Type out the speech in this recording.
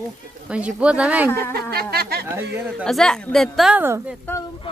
Con chipú también. O sea, de todo. De todo un poco.